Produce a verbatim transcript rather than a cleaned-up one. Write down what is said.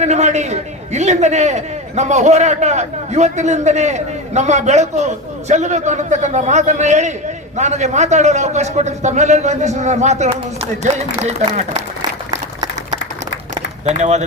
ಮಾಡಿ ಇಲ್ಲಿಂದನೇ ನಮ್ಮ ಹೋರಾಟ, ಇವತ್ತಿನಿಂದನೇ ನಮ್ಮ ಬೆಳಕು ಚೆಲ್ಲಬೇಕು ಅನ್ನತಕ್ಕಂಥ ಮಾತನ್ನ ಹೇಳಿ, ನನಗೆ ಮಾತಾಡಲು ಅವಕಾಶ ಕೊಟ್ಟಿದ್ದು ತಮ್ಮೆಲ್ಲರಿಗೂ ವಂದಿಸಿ ನನ್ನ ಮಾತುಗಳನ್ನು ಮುಗಿಸ್ತೇನೆ. ಜೈ ಹಿಂದ್, ಜೈ ಕರ್ನಾಟಕ. ಧನ್ಯವಾದ.